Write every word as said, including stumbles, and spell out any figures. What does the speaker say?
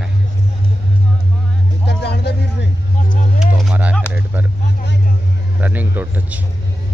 तो हमारा है रेड पर running to touch.